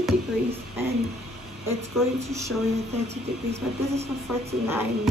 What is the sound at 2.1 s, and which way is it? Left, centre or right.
Speech, centre.